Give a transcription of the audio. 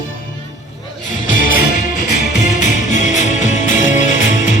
(no speech)